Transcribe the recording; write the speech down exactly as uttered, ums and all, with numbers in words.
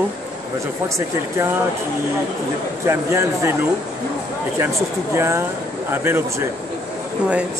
Je crois que c'est quelqu'un qui, qui, qui aime bien le vélo et qui aime surtout bien un bel objet. Ouais.